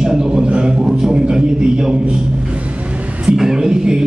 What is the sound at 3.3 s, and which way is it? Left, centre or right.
Speech, centre.